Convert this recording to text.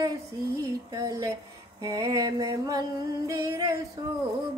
शीतल हेम मंदिर शोभे।